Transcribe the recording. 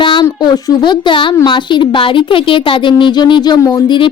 রাম ও সুভদ্রা মাসির বাড়ি থেকে তাদের নিজ নিজ মন্দিরে।